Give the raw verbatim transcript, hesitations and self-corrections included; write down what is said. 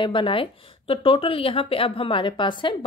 बनाए। तो टोटल यहाँ पे अब हमारे पास है।